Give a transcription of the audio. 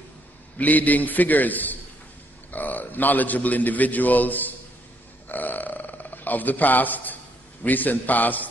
Leading figures, knowledgeable individuals of the past, recent past.